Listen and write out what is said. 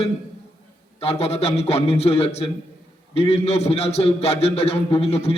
তার কথাতে আপনি কনভিন্স হয়ে যাচ্ছেন। বিভিন্ন ফিনান্সিয়াল গার্জেনরা যেমন বিভিন্ন।